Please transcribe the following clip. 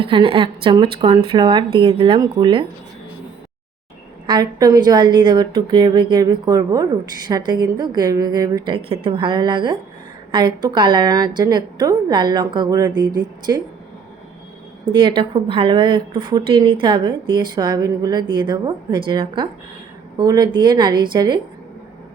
এখানে 1 চামচ কর্নফ্লাওয়ার দিয়ে দিলাম গুলে। আর একটু আমি জল দিয়ে দেবো, একটু গ্রেভি গ্রেভি করবো। রুটির সাথে কিন্তু গ্রেভি গ্রেভিটাই খেতে ভালো লাগে। আর একটু কালার আনার জন্য একটু লাল লঙ্কা গুঁড়ো দিয়ে দিচ্ছি। দিয়ে এটা খুব ভালোভাবে একটু ফুটিয়ে নিতে হবে। দিয়ে সয়াবিনগুলো দিয়ে দেবো ভেজে রাখা, ওগুলো দিয়ে নাড়িয়ে চাড়িয়ে।